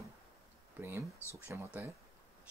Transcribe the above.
प्रेम सूक्ष्म होता है।